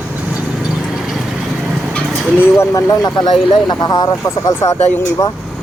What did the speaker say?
Iniwan man lang, nakalaylay, nakaharang pa sa kalsada yung iba.